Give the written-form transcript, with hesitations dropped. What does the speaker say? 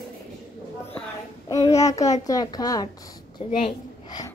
And I got the cards today.